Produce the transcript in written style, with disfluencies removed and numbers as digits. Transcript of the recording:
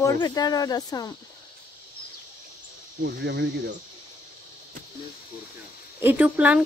Barpeta road, Assam. এইটো plan.